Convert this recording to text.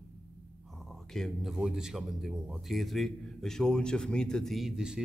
A ke nevojë diçka me ndihmu? A tjetri e shohim që fëmijët e tij disi.